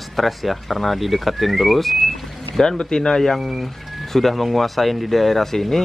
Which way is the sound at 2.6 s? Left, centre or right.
Left.